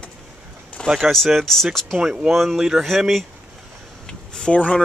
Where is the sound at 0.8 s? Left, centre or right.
Centre.